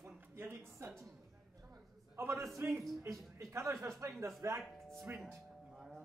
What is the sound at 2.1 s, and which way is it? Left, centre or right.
Speech, right.